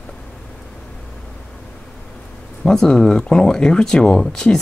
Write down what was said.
まずこの F 値を小